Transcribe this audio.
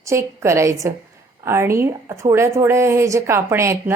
Check करायचं. आणि थोड्या थोड्या हे जे कापण्या आहेत ना.